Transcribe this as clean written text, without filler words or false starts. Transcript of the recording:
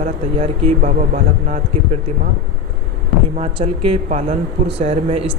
तैयार की बाबा बालकनाथ की प्रतिमा हिमाचल के पालमपुर शहर में।